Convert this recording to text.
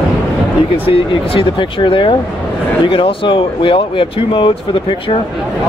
You can see the picture there. You can also, we have two modes for the picture.